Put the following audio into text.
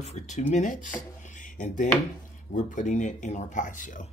For 2 minutes, and then we're putting it in our pie shell.